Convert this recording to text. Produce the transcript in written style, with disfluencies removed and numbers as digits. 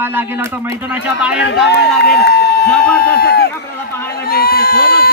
लागेल, आता मैदानाच्या बाहेर जावं लागेल. जबरदस्त किक आपल्याला पाहायला मिळते. बोनस.